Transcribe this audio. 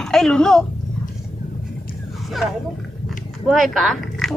Ay, lunok. Buhay pa?